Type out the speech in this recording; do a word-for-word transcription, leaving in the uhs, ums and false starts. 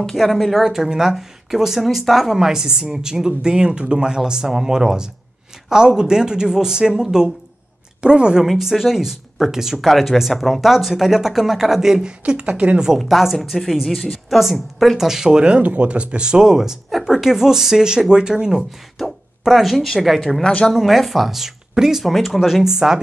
Que era melhor terminar, porque você não estava mais se sentindo dentro de uma relação amorosa. Algo dentro de você mudou. Provavelmente seja isso. Porque se o cara tivesse aprontado, você estaria atacando na cara dele. O que que tá querendo voltar, sendo que você fez isso, isso? Então, assim, pra ele tá chorando com outras pessoas, é porque você chegou e terminou. Então, pra gente chegar e terminar já não é fácil. Principalmente quando a gente sabe